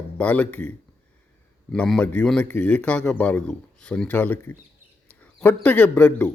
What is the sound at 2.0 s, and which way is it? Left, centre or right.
A man's voice, centre.